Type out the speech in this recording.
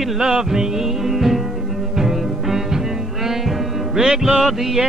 Love me. Regular the.